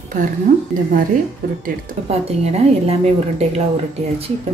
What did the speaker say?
பாருங்கள், இந்த மாதிரி உருட்டி எடுத்து பார்த்தீங்கன்னா எல்லாமே உருண்டைகளாக உருட்டியாச்சு. இப்போ